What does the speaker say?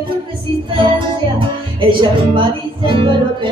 Resistencia, ella va diciendo.